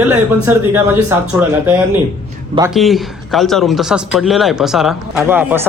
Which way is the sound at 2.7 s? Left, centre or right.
Centre.